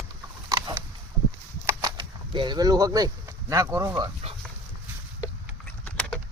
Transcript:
પેલું હોક નહીં? ના, કરો હો.